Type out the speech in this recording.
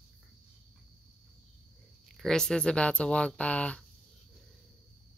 Chris is about to walk by.